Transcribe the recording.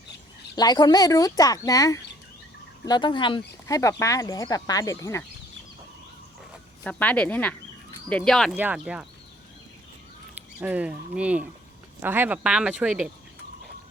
หลายคนไม่รู้จักนะ เราต้องทำให้ป๊าป๊าเดี๋ยวให้ป๊าป๊าเด็ดให้หน่อย ป๊าป๊าเด็ดให้หน่อยเด็ดยอดยอดยอด เออ นี่ เราให้ป๊าป๊ามาช่วยเด็ด